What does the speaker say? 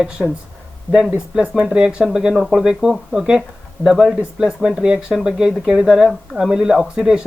Reactions, then displacement reaction ಬಗ್ಗೆ ನೋಡ್ಕೊಳ್ಬೇಕು. Okay, double displacement reaction ಬಗ್ಗೆ ಇದು ಕೇಳಿದ್ದಾರೆ. ಆಮೇಲೆ ಇಲ್ಲಿ ಆಕ್ಸಿಡೇಷನ್.